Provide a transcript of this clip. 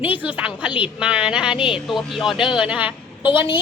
นี่คือสั่งผลิตมานะคะนี่ตัว pre-order นะคะ ตัวนี้